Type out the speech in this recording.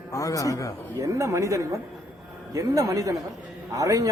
ஆகா ஆகா. என்ன மனிதன் இவன், என்ன மனிதன் இவன்? அரை.